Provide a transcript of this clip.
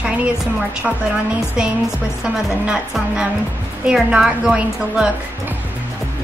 Trying to get some more chocolate on these things with some of the nuts on them. They are not going to look